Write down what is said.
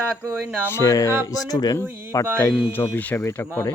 সে student, part time job হিসাবে এটা করে।